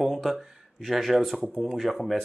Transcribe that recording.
Conta, já gera o seu cupom e já começa.